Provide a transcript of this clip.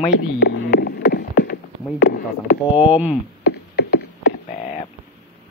ไม่ดี ไม่ดีต่อสังคม แป๊บ